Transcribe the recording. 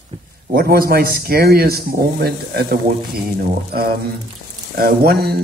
What was my scariest moment at the volcano? One